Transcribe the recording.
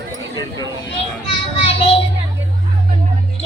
కావాలి.